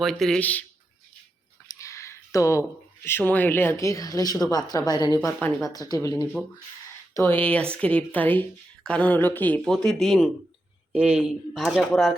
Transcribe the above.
35। তো সময় হলে আর কি খালি শুধু পাত্রা বাইরে নিব আর পানি পাত্রা টেবিলে নিব। তো এই আজকের ইফতারি। কারণ হলো কি, প্রতিদিন এই ভাজা পোড়া।